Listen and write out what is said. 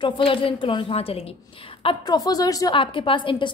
ट्रोफोजोइट्स इन colon वहाँ चलेगी। अब ट्रोफोजोइट्स जो आपके पास।